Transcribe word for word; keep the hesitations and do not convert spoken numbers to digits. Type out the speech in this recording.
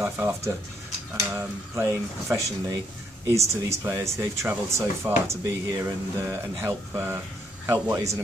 Life after um, playing professionally is to these players. They've travelled so far to be here and uh, and help uh, help what is an